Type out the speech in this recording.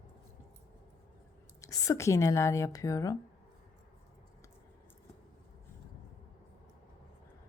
Sık iğneler yapıyorum.